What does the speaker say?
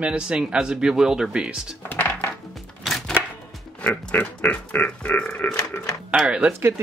menacing as a Bewilderbeast. Alright, let's get